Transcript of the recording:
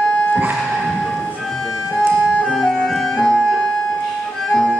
(no speech)